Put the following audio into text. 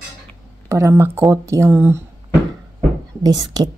Para makot yung biscuit.